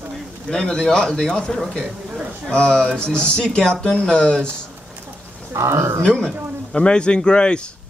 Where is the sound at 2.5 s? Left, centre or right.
Left.